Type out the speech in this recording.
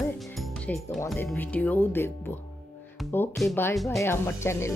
সেই তোমাদের ভিডিওও দেখব। ওকে, বাই বাই। আমার চ্যানেল।